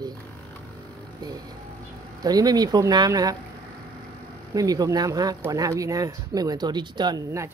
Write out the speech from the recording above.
นี่ ตัวนี้ไม่มีพรมน้ำนะครับ ไม่มีพรมน้ำฮะก่อน5 วินะ ไม่เหมือนตัวดิจิตอลน่า